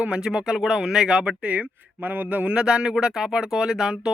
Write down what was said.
మంచి మొక్కలు కూడా ఉన్నాయి కాబట్టి మనం ఉన్నదాన్ని కూడా కాపాడుకోవాలి. దాంతో.